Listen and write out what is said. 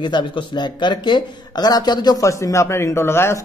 से आप इसको सिलेक्ट करके अगर आप चाहते हो जो फर्स्ट सिम में आपने रिंगटोन लगाया।